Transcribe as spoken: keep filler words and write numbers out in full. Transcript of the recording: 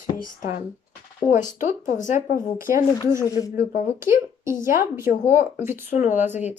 Свій стан. Ось тут повзе павук. Я не дуже люблю павуків, і я б його відсунула звідси.